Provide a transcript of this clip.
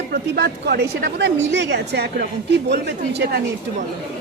প্রতিবাদ করে, সেটা বোধহয় মিলে গেছে একরকম। কি বলবে তুমি সেটা নিয়ে একটু বলো।